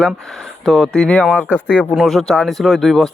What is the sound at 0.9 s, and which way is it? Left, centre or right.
Speech, centre.